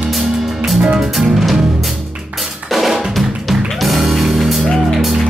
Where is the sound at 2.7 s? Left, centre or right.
Centre.